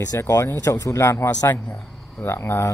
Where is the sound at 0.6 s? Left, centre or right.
Left.